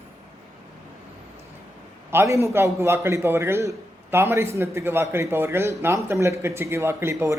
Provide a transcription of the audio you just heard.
அதிமுகவுக்கு வாக்களிப்பவர்கள், தாமரை சின்னத்துக்கு வாக்களிப்பவர்கள், நாம் தமிழர் கட்சிக்கு வாக்களிப்பவர்கள்.